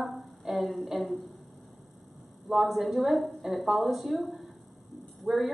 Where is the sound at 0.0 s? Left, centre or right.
Centre.